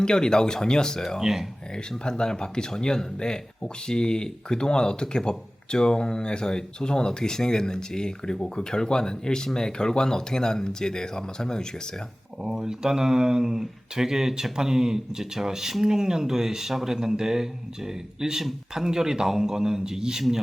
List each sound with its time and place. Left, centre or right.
0.0 s speech: centre
1.2 s speech: centre
1.7 s speech: centre
12.4 s speech: centre